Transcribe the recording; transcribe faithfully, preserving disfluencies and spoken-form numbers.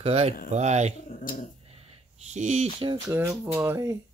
Good boy. He's a good boy.